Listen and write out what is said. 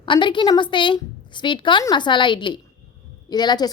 అందరికీ నమస్తే. Sweet corn masala idli ఇది ఎలా.